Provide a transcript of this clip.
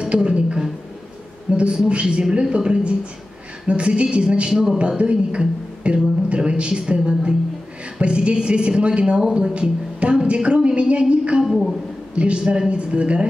Вторника над уснувшей землей побродить, нацедить из ночного подойника перламутровой чистой воды, посидеть, свесив ноги на облаке, там, где кроме меня никого, лишь зорниц догорает.